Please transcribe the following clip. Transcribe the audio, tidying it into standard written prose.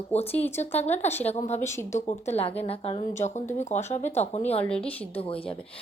কচি এঁচোড় থাকলে না সেরকমভাবে সিদ্ধ করতে লাগে না, কারণ যখন তুমি কষাবে তখনই অলরেডি সিদ্ধ হয়ে যাবে।